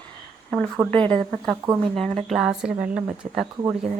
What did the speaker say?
നമ്മൾ ഫുഡ് എടുത്തപ്പോൾ തക്കു പിന്നെ ഞങ്ങളുടെ ഗ്ലാസ്സിൽ വെള്ളം വെച്ച് തക്കു കുടിക്കുന്നതിന്.